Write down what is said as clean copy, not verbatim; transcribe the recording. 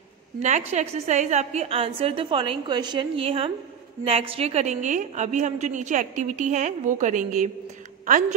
Next exercise आपकी answer the following question, ये हम नेक्स्ट डे करेंगे। अभी हम जो नीचे एक्टिविटी है वो करेंगे।